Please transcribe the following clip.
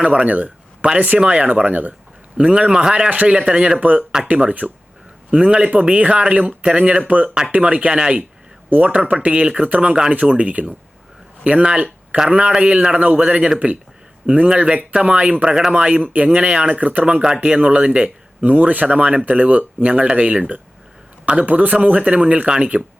പറഞ്ഞത്, പരസ്യമായാണ് പറഞ്ഞത്. നിങ്ങൾ മഹാരാഷ്ട്രയിലെ തെരഞ്ഞെടുപ്പ് അട്ടിമറിച്ചു. നിങ്ങളിപ്പോൾ ബീഹാറിലും തെരഞ്ഞെടുപ്പ് അട്ടിമറിക്കാനായി വോട്ടർ പട്ടികയിൽ കൃത്രിമം കാണിച്ചുകൊണ്ടിരിക്കുന്നു. എന്നാൽ കർണാടകയിൽ നടന്ന ഉപതെരഞ്ഞെടുപ്പിൽ നിങ്ങൾ വ്യക്തമായും പ്രകടമായും എങ്ങനെയാണ് കൃത്രിമം കാട്ടിയെന്നുള്ളതിൻ്റെ 100% തെളിവ് ഞങ്ങളുടെ കയ്യിലുണ്ട്. അത് പൊതുസമൂഹത്തിന് മുന്നിൽ കാണിക്കും.